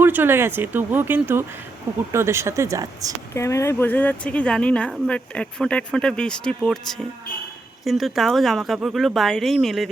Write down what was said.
চলে গেছে, তবুও কিন্তু কুকুরটা ওদের সাথে যাচ্ছে। ক্যামেরায় বোঝা যাচ্ছে কি জানি না, বাট এক ফোঁটা এক ফোঁটা বৃষ্টি পড়ছে, কিন্তু তাও জামা কাপড়গুলো বাইরেই মেলে।